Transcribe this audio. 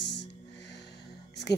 Let's give